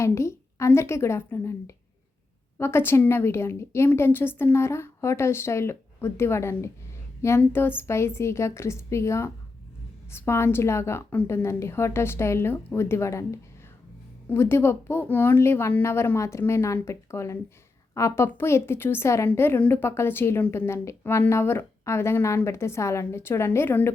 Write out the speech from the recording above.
అండి, అందరికీ good afternoon అండి. ఒక చిన్న వీడియో అండి. ఏమిటని చూస్తున్నారా? హోటల్ స్టైల్ ఉద్దివడ అండి. ఎంతో స్పైసీగా, క్రిస్పీగా, స్పాంజ్ లాగా ఉంటుందండి హోటల్ స్టైల్లో ఉద్దివడ అండి. ఉద్దిపప్పు ఓన్లీ 1 అవర్ మాత్రమే నానపెట్టుకోవాలండి. ఆ పప్పు ఎత్తి చూసారంటే రెండు పక్కల చీలు ఉంటుందండి. 1 అవర్ ఆ విధంగా నానబెడితే చాలండి. చూడండి, రెండు.